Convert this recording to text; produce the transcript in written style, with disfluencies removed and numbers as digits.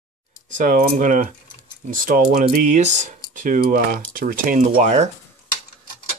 So I'm going to install one of these to retain the wire.